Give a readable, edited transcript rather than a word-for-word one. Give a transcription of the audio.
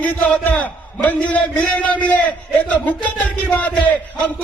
सांगितलं होतं, मंजिलें मिले ना मिले, ये तो मुकद्दर की बात है, हमको.